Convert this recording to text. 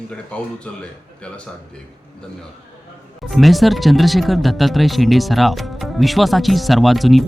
कडे पाऊल उचललंय त्याला साथ द्यावी. धन्यवाद. मेसर चंद्रशेखर दत्तात्रय शेंडे सराफ, विश्वासाची सर्वात जुनी.